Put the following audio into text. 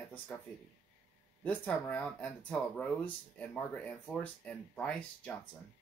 Scaffidi. This time around, Antonella Rose and Margaret Ann Flores and Bryce Johnson.